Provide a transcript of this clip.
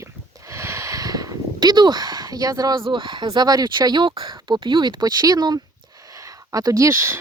Піду я зразу заварю чайок, поп'ю, відпочину, а тоді ж.